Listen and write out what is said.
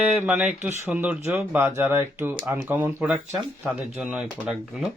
মানে একটু সৌন্দর্য বা যারা একটু আনকমন প্রোডাক্ট চান তাদের জন্য এই প্রোডাক্টগুলো।